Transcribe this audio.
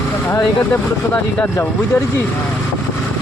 হ্যাঁ, এখান থেকে পুরো সোজা রিটার্ন যাবো, বুঝতে পেরেছিস?